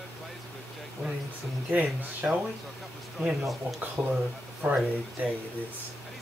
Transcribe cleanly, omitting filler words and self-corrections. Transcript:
winning some games, shall we? I am not what colour Friday day it is.